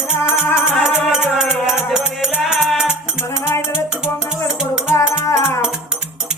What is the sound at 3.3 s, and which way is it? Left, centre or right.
Music, left.